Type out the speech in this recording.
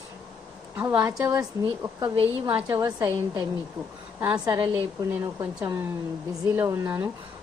ఆ వాచ్ అవర్స్ని ఒక 1000 watch hours అయి ఉంటాయి మీకు. సరేలే, ఇప్పుడు నేను కొంచెం బిజీలో ఉన్నాను.